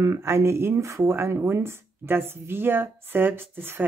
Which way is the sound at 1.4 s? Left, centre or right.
Right.